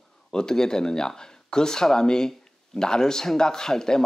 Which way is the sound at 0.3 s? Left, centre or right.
Centre.